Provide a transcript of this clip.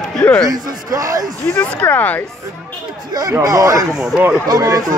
Yeah. Jesus Christ. Jesus Christ. Yo, go out, come on, go out, come on.